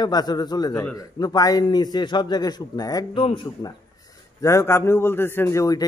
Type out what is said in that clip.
বাছুরে চলে যায়, কিন্তু পায়ের নিচে সব জায়গায় শুকনা, একদম শুকনা। যাই হোক, আপনিও বলতেছেন যে ওইটাই।